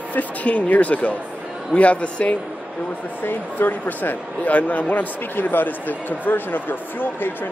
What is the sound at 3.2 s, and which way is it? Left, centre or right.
Speech, left.